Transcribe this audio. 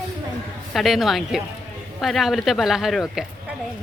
കടയിൽ നിന്ന് വാങ്ങിക്കും. അപ്പം രാവിലത്തെ പലഹാരമൊക്കെ.